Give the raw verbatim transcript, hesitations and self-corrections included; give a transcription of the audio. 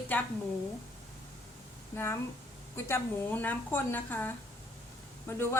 จับหมู น้ำก๋วยจับหมูน้ำข้นนะคะ มาดูว่า